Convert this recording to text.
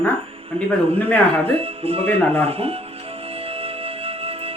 கண்டிப்பாக அது ஒன்றுமே ஆகாது, ரொம்பவே நல்லாயிருக்கும்.